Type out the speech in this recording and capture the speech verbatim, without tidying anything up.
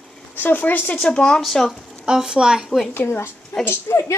So first it's a bomb, so I'll fly. Wait, give me last. Okay.